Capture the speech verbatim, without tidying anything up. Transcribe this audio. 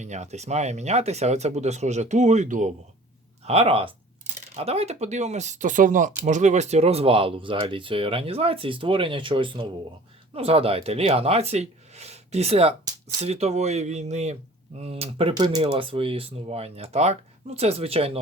Мінятись, має мінятися, але це буде, схоже, туго і довго. Гаразд. А давайте подивимось стосовно можливості розвалу взагалі цієї організації і створення чогось нового. Ну, згадайте, Ліга Націй після світової війни м, припинила своє існування, так? Ну, це, звичайно,